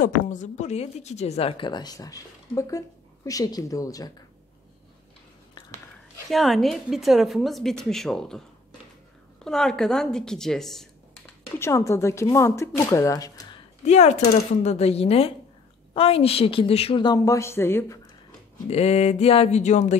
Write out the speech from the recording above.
Sapımızı buraya dikeceğiz arkadaşlar. Bakın bu şekilde olacak. Yani bir tarafımız bitmiş oldu. Bunu arkadan dikeceğiz. Bu çantadaki mantık bu kadar. Diğer tarafında da yine aynı şekilde şuradan başlayıp diğer videomda.